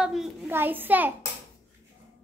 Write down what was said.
গাইছে।